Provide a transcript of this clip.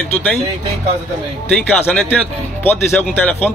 Tu tem? Tem em casa também. Tem em casa, né? Pode dizer algum telefone?